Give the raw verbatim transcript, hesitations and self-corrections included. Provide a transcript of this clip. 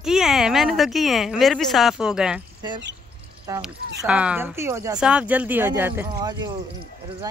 किए हैं, मैंने तो किए हैं, मेरे भी साफ हो गए हैं। फिर साफ हाँ, जल्दी हो जाते। साफ जल्दी हो जाते। आज।